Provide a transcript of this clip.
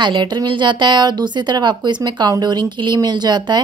Highlighter मिल जाता है और दूसरी तरफ आपको इसमें काउंटोरिंग के लिए मिल जाता है।